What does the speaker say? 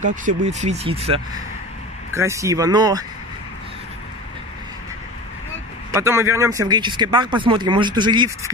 Как все будет светиться. Красиво, но потом мы вернемся в греческий парк, посмотрим, может, уже лифт.